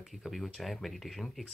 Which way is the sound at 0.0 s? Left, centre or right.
Centre.